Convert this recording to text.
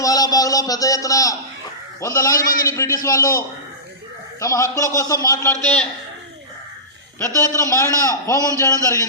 వాలాబాగ్లో పెద్ద ఎత్తున వందలాది మందిని బ్రిటిష్ వాళ్ళు తమ హక్కుల కోసం మాట్లాడితే పెద్ద ఎత్తున మరణ హోమం చేయడం జరిగింది.